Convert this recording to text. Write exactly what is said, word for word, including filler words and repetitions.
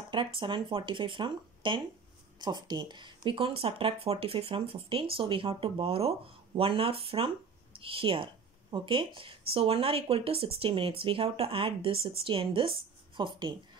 Subtract seven forty-five from ten fifteen. We can't subtract forty-five from fifteen, so we have to borrow one hour from here. Okay, so one hour equal to sixty minutes. We have to add this sixty and this fifteen.